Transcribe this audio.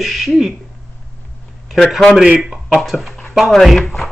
Sheet can accommodate up to 5